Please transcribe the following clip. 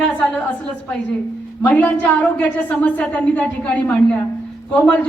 असलंच पाहिजे. महिलांच्या आरोग्याच्या समस्या त्यांनी त्या ठिकाणी मांडल्या. कोमल.